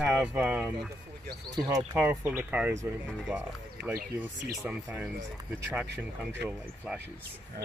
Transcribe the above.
Have to how powerful the car is when it moves off. Like you'll see sometimes the traction control light flashes.